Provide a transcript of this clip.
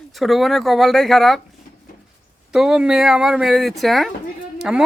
ছোট বোনের কপালটাই খারাপ, তবুও মেয়ে আমার মেরে দিচ্ছে। হ্যাঁ আম্মু।